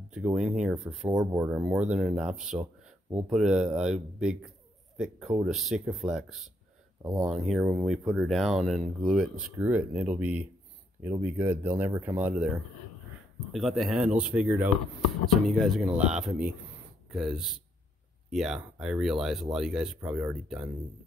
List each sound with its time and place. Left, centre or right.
0.1 s speech: centre
2.5 s speech: centre
3.3 s speech: centre
13.5 s speech: centre